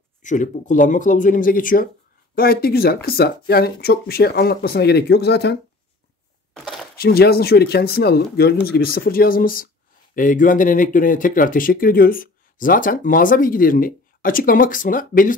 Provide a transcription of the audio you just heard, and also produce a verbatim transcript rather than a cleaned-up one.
Şöyle bu kullanma kılavuzu elimize geçiyor. Gayet de güzel, kısa. Yani çok bir şey anlatmasına gerek yok zaten. Şimdi cihazın şöyle kendisini alalım. Gördüğünüz gibi sıfır cihazımız. E, Güvenden Elektronik'e tekrar teşekkür ediyoruz. Zaten mağaza bilgilerini açıklama kısmına belirt.